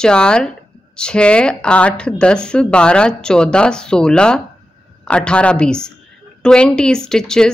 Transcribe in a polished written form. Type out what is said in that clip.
4 6 8 10 12 14 16 18 20, 20 stitches.